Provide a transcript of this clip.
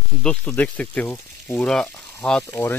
दोस्तों देख सकते हो पूरा हाथ ऑरेंज।